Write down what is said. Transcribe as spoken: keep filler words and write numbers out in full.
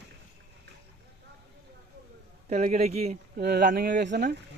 তাহলে কি এটা কি রানিং হয়ে গেছে না?